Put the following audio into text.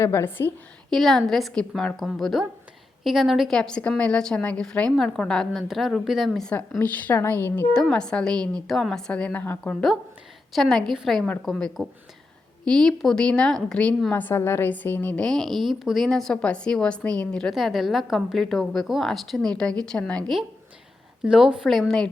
ಬಳಸಿ, ಇಲ್ಲ ಅಂದರೆ ಸ್ಕಿಪ್ ಮಾಡ್ಕೊಬೋದು. ಈಗ ನೋಡಿ, ಕ್ಯಾಪ್ಸಿಕಮ್ ಎಲ್ಲ ಚೆನ್ನಾಗಿ ಫ್ರೈ ಮಾಡ್ಕೊಂಡಾದ ನಂತರ ರುಬ್ಬಿದ ಮಿಶ್ರಣ ಏನಿತ್ತು, ಮಸಾಲೆ ಏನಿತ್ತು, ಆ ಮಸಾಲೆನ ಹಾಕ್ಕೊಂಡು ಚೆನ್ನಾಗಿ ಫ್ರೈ ಮಾಡ್ಕೊಬೇಕು. ಈ ಪುದೀನ ಗ್ರೀನ್ ಮಸಾಲ ರೈಸ್ ಏನಿದೆ, ಈ ಪುದೀನ ಸ್ವಲ್ಪ ಹಸಿ ವಾಸನೆ ಏನಿರುತ್ತೆ ಅದೆಲ್ಲ ಕಂಪ್ಲೀಟ್ ಹೋಗಬೇಕು. ಅಷ್ಟು ನೀಟಾಗಿ ಚೆನ್ನಾಗಿ ಲೋ ಫ್ಲೇಮ್ನ.